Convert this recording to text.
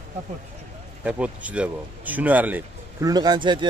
Kapot uchun. Kapot ichida bor. Tushunarli. Pulini qancha?